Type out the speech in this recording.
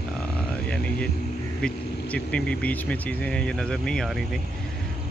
यानी ये जितनी भी बीच में चीज़ें हैं ये नज़र नहीं आ रही थी।